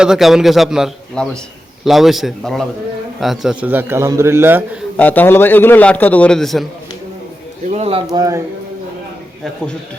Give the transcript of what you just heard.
কেমন গেছে আপনার? লাভ হয়েছে। লাভ হয়েছে? ভালো লাভ হয়েছে। আচ্ছা আচ্ছা, যাক আলহামদুলিল্লাহ। তাহলে ভাই এগুলো লাট কত করে দিচ্ছেন? এগুলো লাভ ভাই 165।